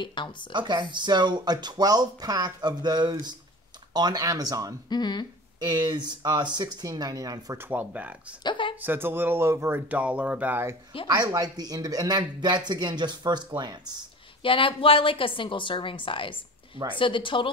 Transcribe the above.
Ounces. Okay, so a 12-pack of those on Amazon is $16.99 for 12 bags. Okay. So it's a little over $1 a bag. Yeah. I like the individual, and that's again just first glance. Yeah, and I like a single serving size. Right. So the total